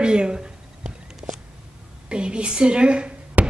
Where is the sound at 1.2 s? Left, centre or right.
Right.